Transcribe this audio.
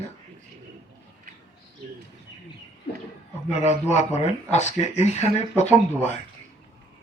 আপনারা দোয়া করেন। আজকে এইখানে প্রথম দোয়ায়।